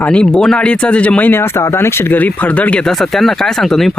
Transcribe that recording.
आणि बोंडअळीचा जे जे महिने असतात, अनेक शेतकरी फरदड घेत असतात, त्यांना काय सांगता तुम्ही?